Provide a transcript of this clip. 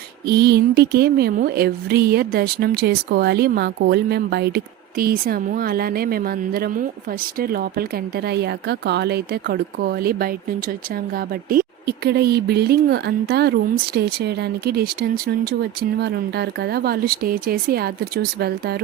ఈ ఇంటికే మేము ఎవ్రీ ఇయర్ దర్శనం చేసుకోవాలి. మా కోల్ మేము బయటికి తీసాము. అలానే మేమందరము ఫస్ట్ లోపలికి ఎంటర్ అయ్యాక కాలు అయితే కడుక్కోవాలి, బయట నుంచి వచ్చాం కాబట్టి. ఇక్కడ ఈ బిల్డింగ్ అంతా రూమ్ స్టే చేయడానికి డిస్టెన్స్ నుంచి వచ్చిన వాళ్ళు ఉంటారు కదా, వాళ్ళు స్టే చేసి యాత్ర చూసి వెళ్తారు.